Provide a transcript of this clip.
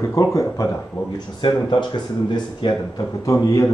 Koliko je? Pa da, logično, 7.71, tako to mi je